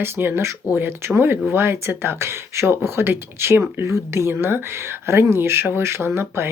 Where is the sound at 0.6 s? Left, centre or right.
Right.